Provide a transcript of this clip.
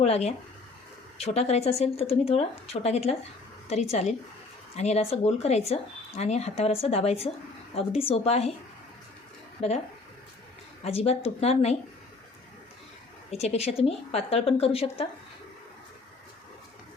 गोळा घ्या. छोटा करायचा असेल तर तुम्ही थोडा छोटा घेतला तरी चालेल. आणि याला असं गोल करायचं आणि हातावर असं दाबायचं. अगदी सोपं आहे बघा, अजिबात तुटणार नाही. याच्यापेक्षा तुम्ही पातळ पण करू शकता.